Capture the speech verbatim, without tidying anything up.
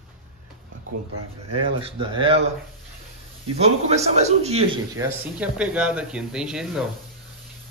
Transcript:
Pra comprar pra ela, ajudar ela. E vamos começar mais um dia, gente. É assim que é a pegada aqui, não tem jeito não.